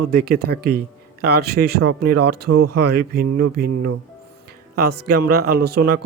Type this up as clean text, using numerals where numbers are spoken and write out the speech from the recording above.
দেখে থাকি, আর সেই স্বপ্নের অর্থও হয় ভিন্ন ভিন্ন। আজকে আমরা আলোচনা।